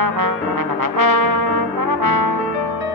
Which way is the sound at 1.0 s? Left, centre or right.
Right.